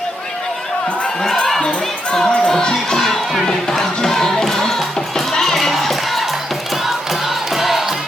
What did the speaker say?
ไม่เดี๋ยวสัมภาษณ์ก่อนชื่อคุณจำชื่อตัวเองได้ไหม จำได้ค่ะ